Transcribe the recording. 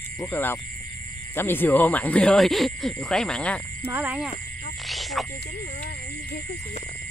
Quất là lộc. Chấm gì vừa mặn mày ơi. Khuấy mặn á. Mời bạn nha. Chưa chín nữa em.